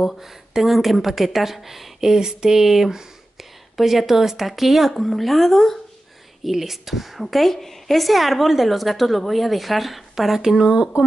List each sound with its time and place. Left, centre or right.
0.0 s speech: centre
6.4 s speech: centre
10.6 s speech: centre